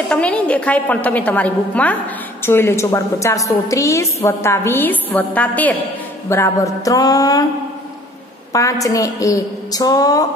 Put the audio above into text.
તમને નહીં દેખાય, પણ તમે તમારી બુકમાં જોઈ લેજો બાળકો. 430 વત્તા 20 વત્તા 13 બરાબર 3, 5 ને 1 6.